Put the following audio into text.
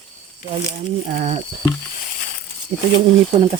So ayan, ito yung inipon ng